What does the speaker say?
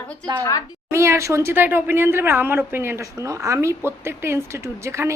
আমি আর সঞ্চিতা একটা ওপিনিয়ন দিলে, এবার আমার ওপিনিয়নটা শোনো। আমি প্রত্যেকটা ইনস্টিটিউট যেখানে।